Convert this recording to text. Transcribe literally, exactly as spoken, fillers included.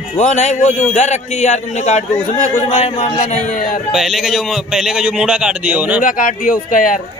वो नहीं, वो जो उधर रखी यार तुमने काट के, उसमें कुछ मामला नहीं है यार। पहले का जो पहले का जो मूड़ा काट दिया हो ना, मूड़ा काट दिया उसका यार।